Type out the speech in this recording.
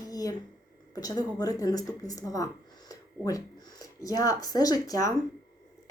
І почали говорити наступні слова. Оль, я все життя.